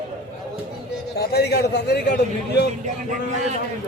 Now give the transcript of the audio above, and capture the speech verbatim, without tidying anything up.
তাড়াতাড়ি কাটো, তাড়াতাড়ি কাটো, ভিডিও।